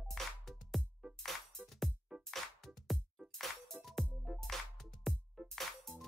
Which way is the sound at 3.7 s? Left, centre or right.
Right.